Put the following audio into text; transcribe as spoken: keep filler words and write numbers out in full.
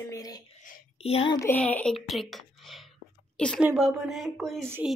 मेरे यहाँ पे है एक ट्रिक, इसमें बाबा ने कोई सी।